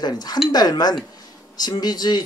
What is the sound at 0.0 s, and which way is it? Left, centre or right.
Speech, left.